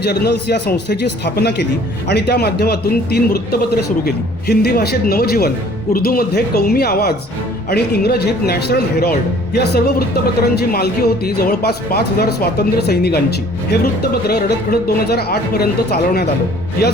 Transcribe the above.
Journals या संस्थेची स्थापना केली आणि त्या माध्यमातून तीन वृत्तपत्र सुरू केली. हिंदी भाषेत नवजीवन, उर्दूमध्ये कौमी आवाज आणि इंग्रजीत नॅशनल हेरॉल्ड. या सर्व वृत्तपत्रांची मालकी होती जवळपास 5000 स्वातंत्र्य सैनिकांची. हे वृत्तपत्र रडत खडत 2008 पर्यंत चालवण्यात आलं. या.